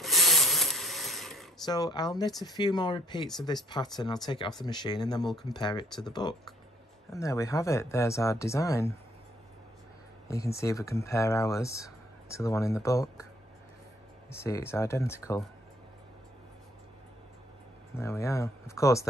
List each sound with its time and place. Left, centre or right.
0.0 s a sound: centre
1.7 s speech: centre
10.2 s speech: centre
14.3 s speech: centre
17.9 s speech: centre